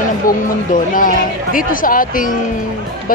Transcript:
Ng buong mundo na dito sa ating